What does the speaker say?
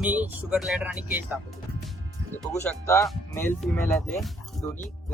मी sugar glider आणि केज दाखवतो. ते बघू शकता, मेल फिमेल आहे ते दोन्ही.